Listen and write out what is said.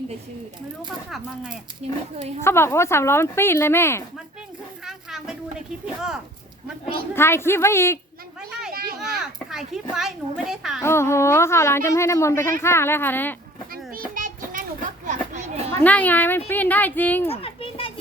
ไม่รู้เขาขับมาไงอ่ะ ยังไม่เคย เขาบอกว่าสามล้อมันปีนเลยแม่ มันปิ้นขึ้นข้างทางไปดูในคลิปพี่อ้อมันปิ้น ถ่ายคลิปไว้อีก ไม่ใช่พี่อ้อถ่ายคลิปไว้หนูไม่ได้ถ่าย โอ้โหข่าวหลังจะไม่ให้น้ำมนต์ไปข้างๆแล้วค่ะเนี่ย มันปีนได้จริงนะหนูก็เกือบปีนแล้ว นั่นไงมันปีนได้จริง มันปิ้นได้